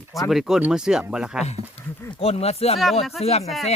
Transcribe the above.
สิบ่ได้ก้นเมื่อเสื่อมบ่ล่ะคะ ก้นเมื่อเสื่อมโลด เสื่อมนะแซ่